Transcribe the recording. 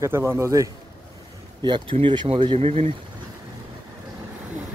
به اندازه یک تونی رو شما دیگه می‌بینید.